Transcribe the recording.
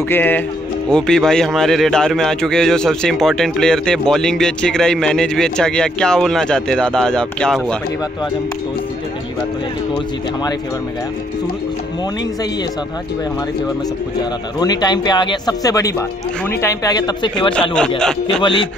चुके हैं। ओपी भाई हमारे रेडार में आ चुके हैं, जो सबसे इम्पोर्टेंट प्लेयर थे। बॉलिंग भी अच्छी कराई, मैनेज भी अच्छा किया। क्या बोलना चाहते हैं दादा आज आप, क्या हुआ? पहली बात तो आज हम टॉस जीते। पहली बात तो है कि टॉस जीते, हमारे फेवर में गया। मॉर्निंग से ही ऐसा था कि भाई हमारे फेवर में सब कुछ जा रहा था। रोनी टाइम पे आ गया, सबसे बड़ी बात, रोनी टाइम पे आ गया तब से फेवर चालू हो गया। फिर वलीद।